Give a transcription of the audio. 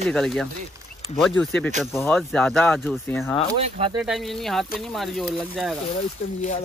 निकल गया। बहुत जूसी है पिकल, बहुत ज्यादा जूसी है। हाँ वो खाते टाइम ये नहीं हाथ पे नहीं मारियो, लग जाएगा।